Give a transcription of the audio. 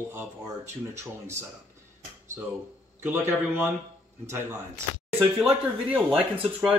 Of our tuna trolling setup. So good luck everyone, and tight lines. So if you liked our video, like and subscribe.